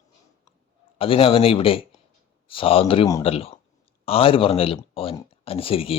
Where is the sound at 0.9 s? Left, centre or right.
Left.